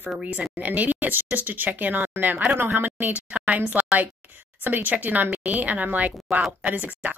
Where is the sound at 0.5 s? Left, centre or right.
Right.